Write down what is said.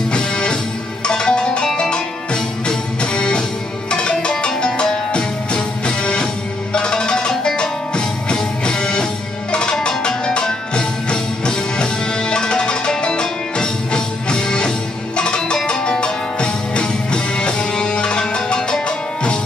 (no speech)